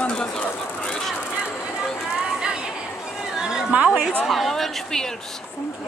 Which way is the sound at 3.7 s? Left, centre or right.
Right.